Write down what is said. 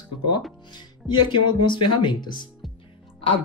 E aqui algumas ferramentas.